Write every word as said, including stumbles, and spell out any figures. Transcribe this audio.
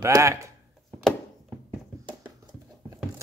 Back.